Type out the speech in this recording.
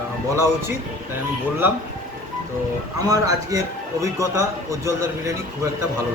বলা উচিত, তাই আমি বললাম। তো আমার আজকের অভিজ্ঞতা, উজ্জ্বলদার বিরিয়ানি খুব একটা ভালো।